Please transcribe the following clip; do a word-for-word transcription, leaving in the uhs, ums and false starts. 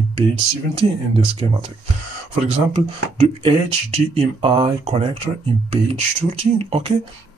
Page seventeen in the schematic. For example, the H D M I connector in page thirteen, okay?